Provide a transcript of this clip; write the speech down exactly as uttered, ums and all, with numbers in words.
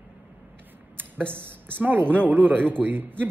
بس اسمعوا الأغنية وقولوا رأيكم إيه. دي.